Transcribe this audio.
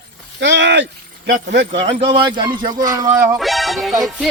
એ લે, તમે ગાન ગવાય ગાની શેકો આયા હો. આ છે.